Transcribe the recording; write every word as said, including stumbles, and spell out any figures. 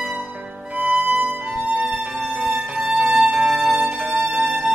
(no speech)